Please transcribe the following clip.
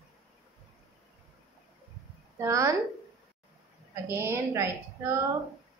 Done. Again right here.